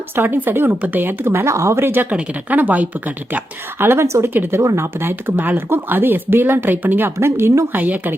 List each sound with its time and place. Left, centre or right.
0.1 s speech: right
1.2 s speech: right
1.8 s speech: right
2.0 s speech: right
3.8 s speech: right
4.9 s speech: right
7.2 s speech: right
7.7 s speech: right